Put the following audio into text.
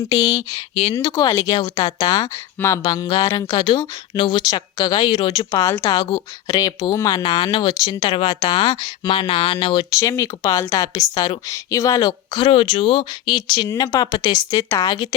ఎందుకు అలిగావు తాత? మా బంగారం కదూ, నువ్వు చక్కగా ఈరోజు పాలు తాగు. రేపు మా నాన్న వచ్చిన తర్వాత మా నాన్న వచ్చే మీకు పాలు తాపిస్తారు. ఇవాళ ఒక్కరోజు ఈ చిన్న పాప తెస్తే తాగితే.